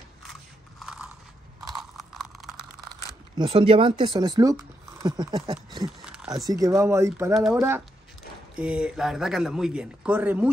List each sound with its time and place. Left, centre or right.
0.7 s biting: centre
3.3 s speech: right
5.9 s a sound: centre
6.5 s a man's voice: centre